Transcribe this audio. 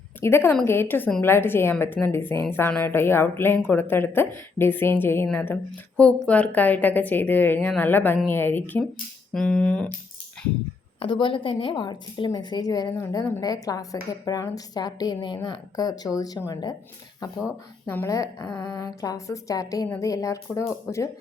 ഇതൊക്കെ നമുക്ക് ഏറ്റവും സിമ്പിളായിട്ട് ചെയ്യാൻ പറ്റുന്ന ഡിസൈൻസാണ് കേട്ടോ. ഈ ഔട്ട്ലൈൻ കൊടുത്തെടുത്ത് ഡിസൈൻ ചെയ്യുന്നത് ഹൂപ്പ് വർക്കായിട്ടൊക്കെ ചെയ്ത് കഴിഞ്ഞാൽ നല്ല ഭംഗിയായിരിക്കും. അതുപോലെ തന്നെ വാട്സപ്പിൽ മെസ്സേജ് വരുന്നുണ്ട്, നമ്മുടെ ക്ലാസ്സൊക്കെ എപ്പോഴാണ് സ്റ്റാർട്ട് ചെയ്യുന്നതെന്നൊക്കെ ചോദിച്ചും കൊണ്ട്. അപ്പോൾ നമ്മൾ ക്ലാസ് സ്റ്റാർട്ട് ചെയ്യുന്നത് എല്ലാവർക്കും കൂടെ ഒരു